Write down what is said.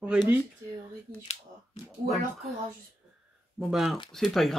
Aurélie? C'était Aurélie, je crois. Ou alors Cora, je sais pas. Bon ben, c'est pas grave.